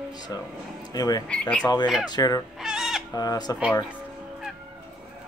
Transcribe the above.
So anyway, that's all we got to share so far.